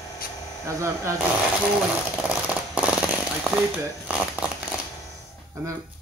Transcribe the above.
As I'm scrolling, I tape it, and then